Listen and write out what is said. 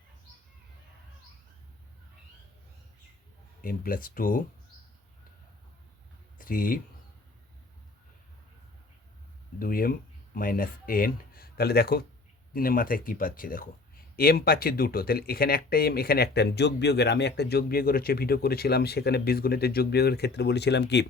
M plus 2 3 2m minus n। তাহলে দেখো তিনের মাথায় কী পাচ্ছি, দেখো এম পাচ্ছি দুটো, তাহলে এখানে একটা এম, এখানে একটা এম, যোগ বিয়োগের, আমি একটা যোগ বিয়োগের হচ্ছে ভিডিও করেছিলাম, সেখানে বীজগণিতের যোগ বিয়োগের ক্ষেত্রে বলেছিলাম কি?